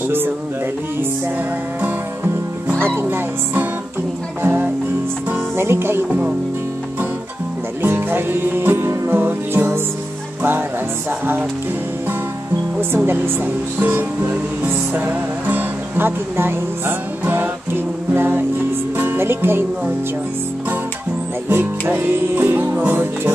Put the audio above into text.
Pusong dalisay, aking nais, aking nais, nalikhain mo, nalikhain mo, Diyos, para sa akin. Pusong dalisay, aking nais, aking nais, nalikhain mo, Diyos, nalikhain mo, Diyos.